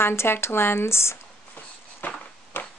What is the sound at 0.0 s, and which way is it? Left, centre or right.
Speech, left.